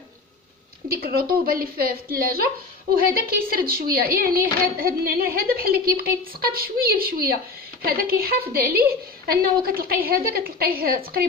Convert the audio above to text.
ديك الرطوبة اللي في الثلاجة، وهذا كيسرد شوية. يعني هاد النعناع هذا بحال اللي كيبقى يتسقى بشوية بشوية، هذا كيحافظ عليه انه كتلقيه هذا كتلقيه تقريبا.